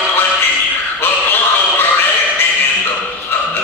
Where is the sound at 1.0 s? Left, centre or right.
Left.